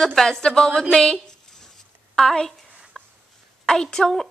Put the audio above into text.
The festival with me? I don't.